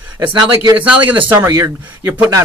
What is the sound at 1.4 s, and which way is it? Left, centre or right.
Speech, right.